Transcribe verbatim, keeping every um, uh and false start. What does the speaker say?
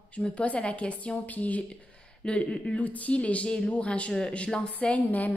Je me pose à la question, puis l'outil léger et lourd, hein, je, je l'enseigne même.